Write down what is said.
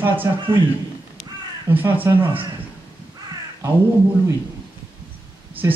Fața cui? În fața noastră. A omului. Se